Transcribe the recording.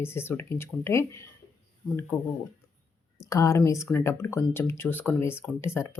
వేసేసి ఉడికించుకుంటే మనకు కారం వేసుకునేటప్పుడు కొంచెం చూసుకొని వేసుకుంటే సరిపోతుంది.